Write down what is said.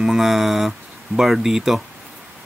Mga bar dito.